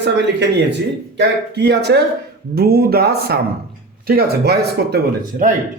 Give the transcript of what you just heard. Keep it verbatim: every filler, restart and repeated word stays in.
আমি লিখে নিয়েছি। কে- কি আছে? Do the sum, ঠিক আছে? ভয়েস করতে বলেছে, রাইট?